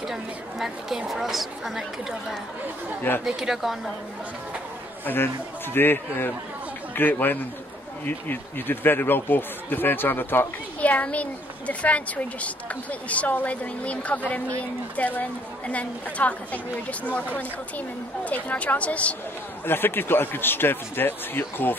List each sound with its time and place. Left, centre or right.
0.0 s a woman's voice: centre
3.3 s speech: centre
5.0 s speech: left
10.8 s a woman's voice: left
19.6 s speech: left